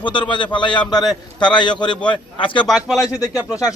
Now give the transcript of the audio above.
বিপদের মাঝে ফালাই আমরা তারা ইয়ে করে বয়। আজকে বাস পালাইছি দেখিয়া প্রশাসন।